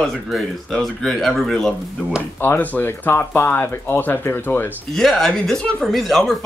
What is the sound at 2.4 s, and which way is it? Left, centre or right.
Speech, left.